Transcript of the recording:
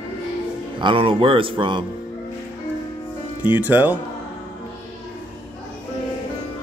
I don't know where it's from. Can you tell?